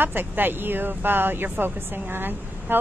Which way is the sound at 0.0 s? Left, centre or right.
Right.